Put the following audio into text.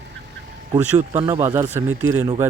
कृषी उत्पन्न बाजार समिती रेणुका.